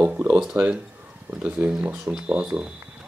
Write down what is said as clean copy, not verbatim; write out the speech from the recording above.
Auch gut austeilen und deswegen macht es schon Spaß so.